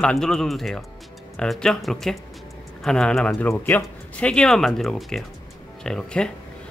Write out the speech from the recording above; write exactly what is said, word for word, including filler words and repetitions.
만들어줘도 돼요. 알았죠? 이렇게 하나하나 만들어 볼게요. 세 개만 만들어 볼게요. 자, 이렇게.